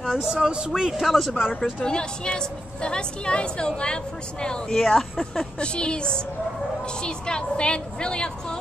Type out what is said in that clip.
So sweet. Tell us about her, Kristen. You know, she has the husky eyes, the loud personality. Yeah. She's got really up close.